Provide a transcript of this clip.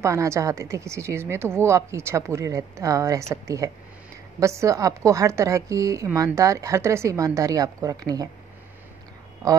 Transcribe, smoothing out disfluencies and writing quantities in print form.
पाना चाहते थे किसी चीज़ में, तो वो आपकी इच्छा पूरी रह सकती है। बस आपको हर तरह से ईमानदारी आपको रखनी है। और।